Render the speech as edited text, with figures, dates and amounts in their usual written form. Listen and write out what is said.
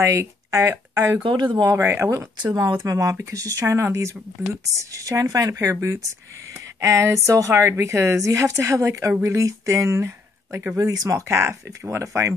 Like, I go to the mall, right? I went to the mall with my mom because she's trying on these boots. She's trying to find a pair of boots. And it's so hard because you have to have like a really thin, like a really small calf if you want to find